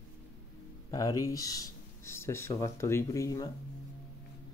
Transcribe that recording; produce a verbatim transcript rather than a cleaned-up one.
Paris, stesso fatto di prima.